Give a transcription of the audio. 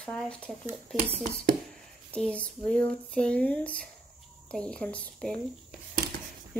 Five Technic pieces, these wheel things that you can spin.